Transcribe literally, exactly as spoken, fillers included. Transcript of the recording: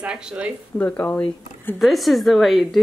Actually. Look, Ollie. This is the way you do.